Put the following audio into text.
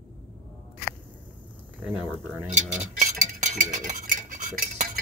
Okay, now we're burning the Cheeto crisp.